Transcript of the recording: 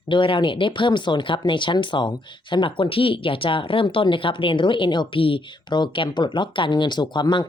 โดยเราเนี่ยได้เพิ่มโซนครับในชั้น 2สำหรับคนที่อยากจะเริ่มต้นนะครับเรียนรู้ NLP โปรแกรมปลดล็อกการเงินสู่ความมั่ง